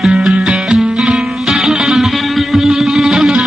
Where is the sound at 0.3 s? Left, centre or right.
Centre.